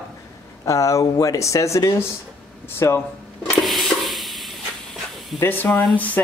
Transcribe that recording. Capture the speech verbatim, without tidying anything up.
uh, what it says it is. So this one says